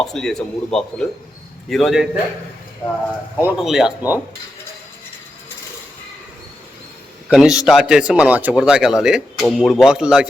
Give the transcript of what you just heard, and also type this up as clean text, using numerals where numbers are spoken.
బాక్సులు చేసాం, 3 బాక్సులు. ఈరోజు అయితే కౌంటర్లు చేస్తున్నాం. ఇక్కడ నుంచి స్టార్ట్ చేసి మనం ఆ చివరి దాకా వెళ్ళాలి. ఓ 3 బాక్సులు దాకా.